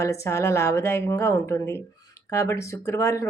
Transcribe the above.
చాలా లాభదాయకంగా ఉంటుంది. కాబట్టి శుక్రవారం.